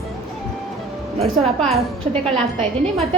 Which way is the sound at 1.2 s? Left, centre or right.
Right.